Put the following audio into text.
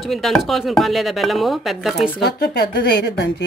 దంచుకోవాల్సిన పని లేదా బెల్లము పెద్ద పీసుగా? పెద్దది అయితే దంచి.